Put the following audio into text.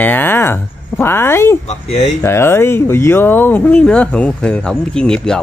Nè, phải. Mặt gì? Trời ơi, rồi vô không biết nữa, không chuyên nghiệp rồi.